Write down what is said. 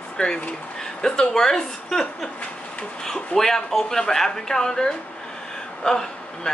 It's crazy. It's the worst way I've opened up an advent calendar. Oh, man.